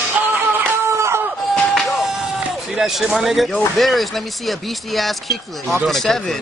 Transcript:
See that shit, my nigga? Yo, Barris, let me see a beastie ass kickflip off the 7.